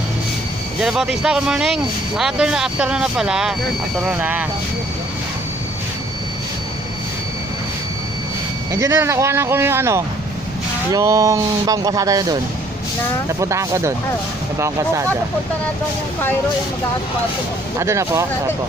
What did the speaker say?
Engineer Bautista, good morning. Ay, afternoon na pala. Afternoon na. Engineer, nakuha lang ko yung ano, yung bagong kalsada na doon. Na? Napuntahan ko doon. Sa bagong kalsada. Bukas, punta na doon yung Cairo, yung mag-aasfalto. Ah, doon na po? Opo.